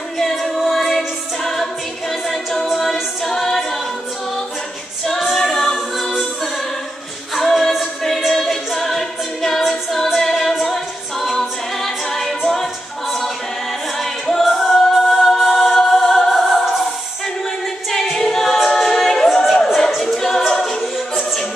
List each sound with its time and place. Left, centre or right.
0.2 s music: centre
2.2 s a capella: centre
5.4 s a capella: centre
13.9 s music: centre
15.0 s choir: centre
18.1 s a capella: centre